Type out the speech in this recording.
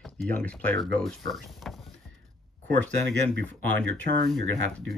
The youngest player goes first. Of course, then again, on your turn, you're going to have to do